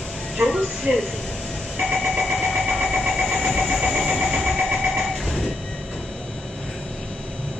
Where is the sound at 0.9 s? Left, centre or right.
Right.